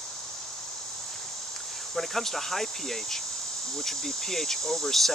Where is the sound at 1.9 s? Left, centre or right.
Centre.